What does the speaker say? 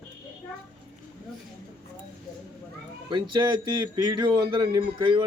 Panchayat PDO ಅಂದ್ರೆ ನಿಮ್ಮ ಕೈ.